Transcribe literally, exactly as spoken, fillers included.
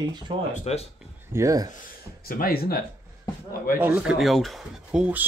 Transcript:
Try it. Upstairs. Yeah. It's amazing, isn't it? Like, oh, look at the old horse.